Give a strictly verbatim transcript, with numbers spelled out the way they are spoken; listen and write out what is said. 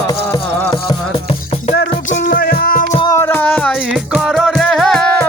যে রূপ লইয়া বড়াই কর রে।